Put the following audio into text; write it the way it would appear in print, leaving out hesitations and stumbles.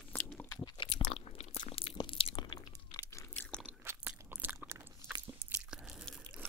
(no speech)